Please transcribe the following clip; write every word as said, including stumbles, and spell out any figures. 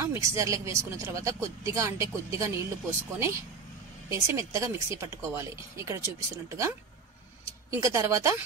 Mixie జార్లోకి వేసుకున్న తర్వాత కొద్దిగా అంటే కొద్దిగా నీళ్లు పోసుకొని వేసి మెత్తగా మిక్సీ పట్టుకోవాలి, ఇక్కడ చూపిస్తున్నట్టుగా. ఇంకా తర్వాత.